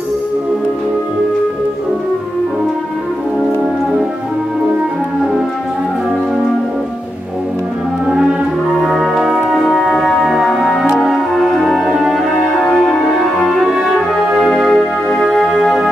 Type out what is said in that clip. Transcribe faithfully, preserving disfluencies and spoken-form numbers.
(no speech)